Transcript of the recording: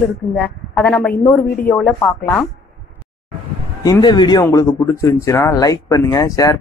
இருக்குங்க. அதை நம்ம இன்னொரு வீடியோவில் பார்க்கலாம். இந்த வீடியோ உங்களுக்கு பிடிச்சிருந்துச்சுன்னா லைக் பண்ணுங்க, ஷேர்.